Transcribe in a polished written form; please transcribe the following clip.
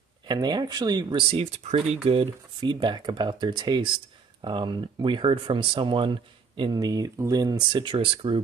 And they actually received pretty good feedback about their taste. We heard from someone in the Lynn Citrus group.